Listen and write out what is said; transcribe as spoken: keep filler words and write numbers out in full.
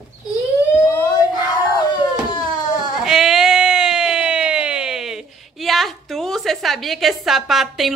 Olha! Ei! E Arthur, você sabia que esse sapato tem